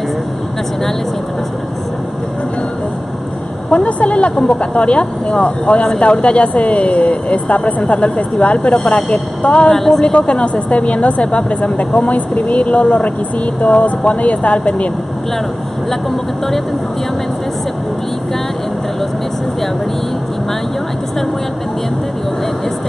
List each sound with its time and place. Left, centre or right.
3.7 s speech: left
4.4 s speech: left
9.8 s a woman's voice: centre
10.1 s speech: left